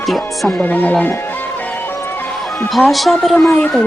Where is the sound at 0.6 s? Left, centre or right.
Left.